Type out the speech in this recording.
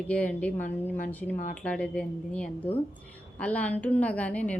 అండి మనిషిని మాట్లాడేది అందు. అలా అంటున్నా కానీ నేను.